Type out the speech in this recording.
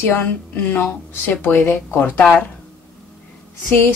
No se puede cortar si